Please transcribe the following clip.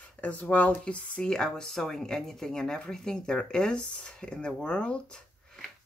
As well, you see I was sewing anything and everything there is in the world.